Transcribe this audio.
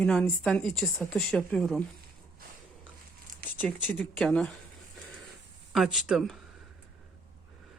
Yunanistan içi satış yapıyorum. Çiçekçi dükkanı açtım.